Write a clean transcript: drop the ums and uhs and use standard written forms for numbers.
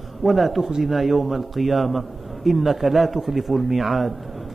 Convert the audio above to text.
ولا تخزنا يوم القيامة، إنك لا تخلف الميعاد.